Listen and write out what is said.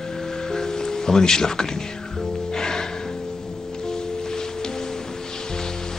Ամեն ինչ լավ կլինի։